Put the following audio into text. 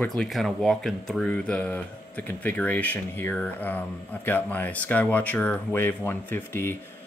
Quickly kind of walking through the configuration here. I've got my Skywatcher Wave 150.